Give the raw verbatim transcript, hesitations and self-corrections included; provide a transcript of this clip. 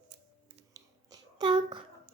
Так.